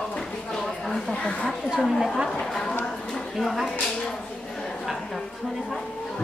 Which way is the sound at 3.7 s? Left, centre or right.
Centre.